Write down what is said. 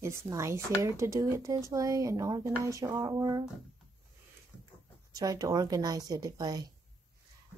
It's nicer to do it this way and organize your artwork. Try to organize it if I.